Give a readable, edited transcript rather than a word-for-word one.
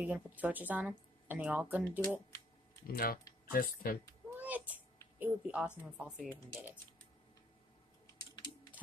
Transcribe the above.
You gonna put the torches on them? And they all gonna do it? No, just him. What? It would be awesome if all three of them did it.